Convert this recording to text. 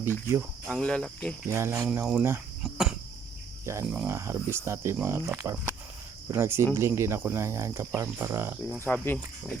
Video. Ang lalaki. Yan ang nauna. Yan mga harvest natin, mga kaparm. Pero nagsidling din ako na yan, kaparm, para Ito yung sabi, may